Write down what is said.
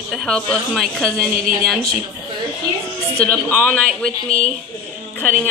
The help of my cousin Iridian, she stood up all night with me, cutting